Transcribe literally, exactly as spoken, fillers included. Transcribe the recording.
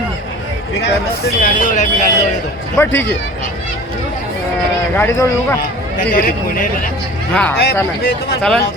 बरं, ठीक आहे. अं, गाडीजवळ येऊ का? ठीक आहे, ठीक आहे. हां, चालेल चालेल.